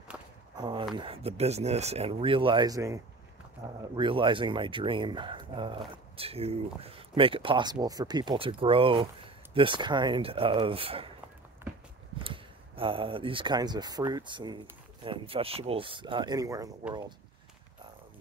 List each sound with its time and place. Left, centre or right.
0.1 s walk: centre
0.6 s speech: centre
12.2 s speech: right